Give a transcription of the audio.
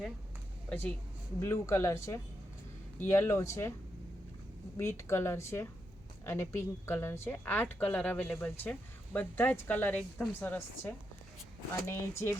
પછી blue colour છે, yellow છે, બીટ કલર છે અને પિંક કલર છે. આઠ કલર અવેલેબલ છે. બધા જ કલર એકદમ સરસ છે અને જે.